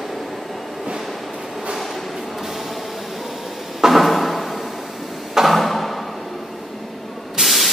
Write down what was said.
(no speech)